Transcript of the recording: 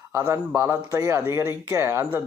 அதன் பலத்தை அதிகரிக்க அந்த